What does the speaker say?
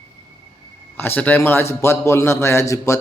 अशा टायमाला अजिबात बोलणार नाही, अजिबात.